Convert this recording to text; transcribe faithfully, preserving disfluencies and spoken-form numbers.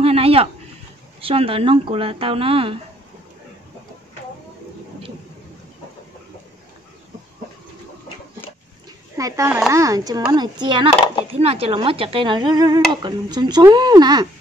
Hay nãy giờ xong rồi nông của là tao nó này tao là nó chỉ muốn được chia nó thì thế nào chỉ là mất cho cái nó rất rất rất còn chung chung nè.